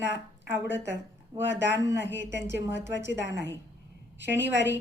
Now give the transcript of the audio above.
आवडतात व दान हे त्यांचे महत्त्वाचे दान आहे. शनिवारी.